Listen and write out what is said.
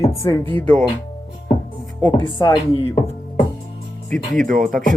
Під цим відео в описанні під відео. Так що.